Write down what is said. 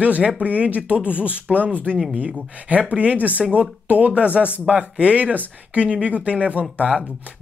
Deus, repreende todos os planos do inimigo. Repreende, Senhor, todas as barreiras que o inimigo tem levantado.